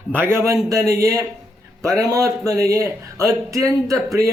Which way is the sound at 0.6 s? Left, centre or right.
Right.